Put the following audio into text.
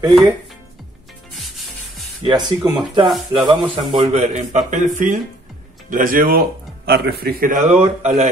Pegue. Y así como está, la vamos a envolver en papel film. La llevo al refrigerador, a la